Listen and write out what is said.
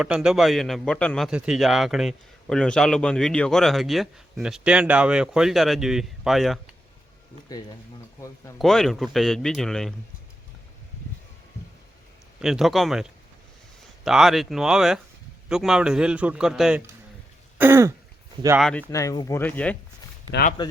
Button દબાવીએ ને button માથેથી જ આ આંકણી ઓલું ચાલુ બંધ વિડીયો કરે હગીએ ને સ્ટેન્ડ આવે, ખોલતા રહેજો ઈ પાયા. તૂટે જાય મને ખોલતા. કોઈ તૂટે જાય, બીજું લઈ એને ધોકા માર. તો આ રીતનું આવે. ટૂંકમાં આપણે રીલ શૂટ કરતા જે આ રીતના એ ઊભું રહી જાય ને આપણે.